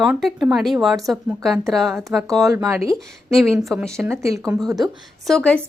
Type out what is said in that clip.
Contact ಮಾಡಿ, WhatsApp ಮುಖಾಂತರ ಅಥವಾ ಕಾಲ್ ಮಾಡಿ ನೀವು ಇನ್ಫಾರ್ಮೇಷನ್ನ ತಿಳ್ಕೊಬಹುದು. So guys.